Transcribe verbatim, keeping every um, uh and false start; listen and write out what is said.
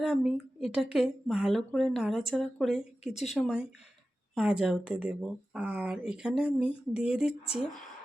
আমি এটাকে ভালো করে নাড়াচাড়া করে কিছু সময় ভাজা হতে দেব। আর এখানে আমি দিয়ে দিচ্ছি।